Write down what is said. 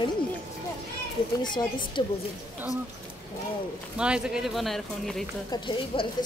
यो पनि स्वादिष्ट भोजन। मलाई चाहिँ कहिले बनाएर खुवाउने रहेछ। कठै परेको।